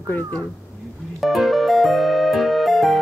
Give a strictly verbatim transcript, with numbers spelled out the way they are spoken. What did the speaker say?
くれてる。